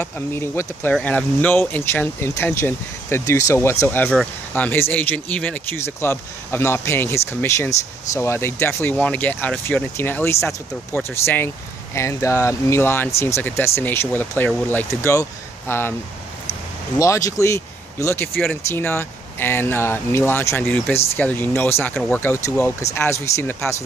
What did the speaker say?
Up a meeting with the player and have no intention to do so whatsoever. His agent even accused the club of not paying his commissions, so they definitely want to get out of Fiorentina. At least that's what the reports are saying. And Milan seems like a destination where the player would like to go. Logically, you look at Fiorentina and Milan trying to do business together, you know it's not going to work out too well because as we've seen in the past with